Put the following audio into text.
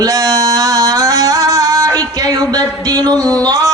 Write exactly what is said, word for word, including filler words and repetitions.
উলাইকা ইউবাদদিলুল্লাহু।